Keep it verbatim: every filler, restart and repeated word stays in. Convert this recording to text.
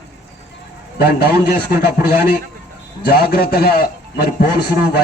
దాన్ని డౌన్ చేసుకునేటప్పుడు కానీ జాగ్రత్తగా మరి పోల్స్ను.